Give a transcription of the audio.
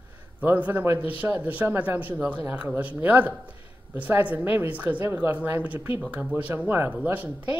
Furthermore, Besides, the main reason because they were going from the language of people. Come.